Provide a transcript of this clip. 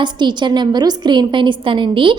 Teacher number screen పైన ఇస్తానండి.